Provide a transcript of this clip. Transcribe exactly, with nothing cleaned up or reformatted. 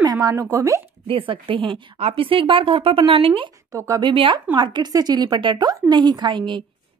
मेहमानों को भी दे सकते हैं। आप इसे एक बार घर पर बना लेंगे तो कभी भी आप मार्केट से चिली पटेटो नहीं खाएंगे।